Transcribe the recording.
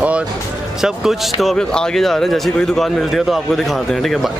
और सब कुछ। तो अभी आगे जा रहे हैं, जैसी कोई दुकान मिलती है तो आपको दिखाते हैं, ठीक है, बाय।